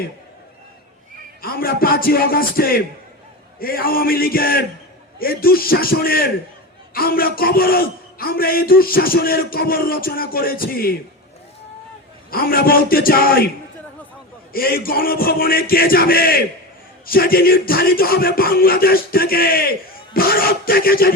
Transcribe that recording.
আমরা 5ই অগাস্টে এই আওয়ামী লীগের এই দুঃশাসনের আমরা এই দুঃশাসনের কবর রচনা করেছি। আমরা বলতে চাই, এই গণভবনে কে যাবে সেটি নির্ধারিত হবে বাংলাদেশ থেকে, ভারত থেকে। সেটি।